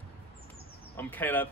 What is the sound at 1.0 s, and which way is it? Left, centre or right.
Speech, centre.